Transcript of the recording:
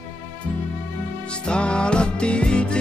Stalattiti.